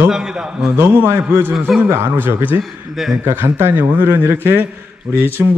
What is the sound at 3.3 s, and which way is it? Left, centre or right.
A man's voice, right.